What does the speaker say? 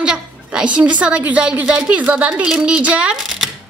Amca, ben şimdi sana güzel güzel pizzadan dilimleyeceğim.